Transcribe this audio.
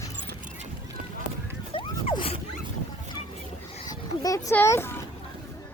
Betül.